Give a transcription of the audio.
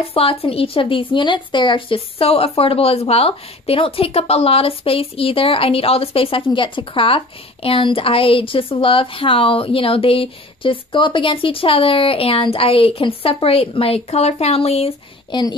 Slots in each of these units. They are just so affordable as well. They don't take up a lot of space either. I need all the space I can get to craft, and I just love how, you know, they just go up against each other, and I can separate my color families in.